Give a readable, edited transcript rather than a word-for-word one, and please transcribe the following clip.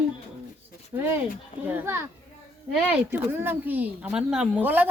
এই, আপনার নাম কি? আমার নাম।